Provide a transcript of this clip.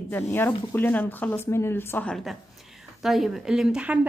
يا رب كلنا نتخلص من السهر ده. طيب الامتحان.